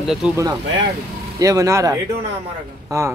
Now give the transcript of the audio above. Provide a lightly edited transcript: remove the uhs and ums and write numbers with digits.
ले तू बना, ये बना रहा। लेट होना हमारा काम। हाँ।